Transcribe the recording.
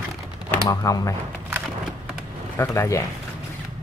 và màu hồng này, rất là đa dạng.